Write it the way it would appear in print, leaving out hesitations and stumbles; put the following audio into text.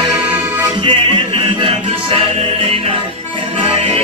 Yeah, another Saturday night, and I